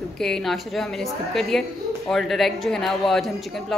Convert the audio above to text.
क्योंकि नाश्ता जो है मैंने स्किप कर दिया और डायरेक्ट जो है ना वो आज हम चिकन पुलाव।